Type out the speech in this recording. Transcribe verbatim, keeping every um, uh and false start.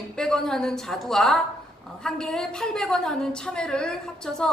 육백 원 하는 자두와 한 개에 팔백 원 하는 참외를 합쳐서.